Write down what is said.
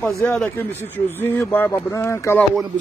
Rapaziada, aqui o MC Tiozinho, Barba Branca, lá o ônibus.